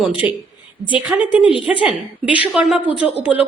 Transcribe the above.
মন্ত্রী, যেখানে তিনি লিখেছেন, বিশ্বকর্মা পুজো উপলক্ষে।